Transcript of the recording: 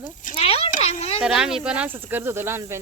नाही वाटत म्हणून. तर आम्ही पण असंच करत होतो लहानपणी.